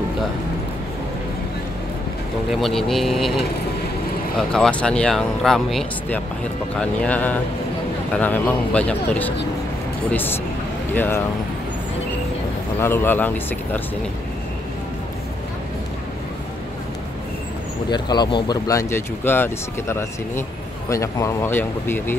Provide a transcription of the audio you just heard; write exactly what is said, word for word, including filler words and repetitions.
Juga Dongdaemun ini eh, kawasan yang rame setiap akhir pekannya karena memang banyak turis turis yang lalu lalang di sekitar sini. Kemudian kalau mau berbelanja juga di sekitar sini banyak mal-mal yang berdiri.